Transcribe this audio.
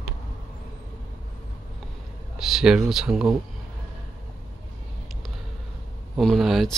写入成功。我们来。